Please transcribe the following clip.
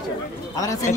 Ahora.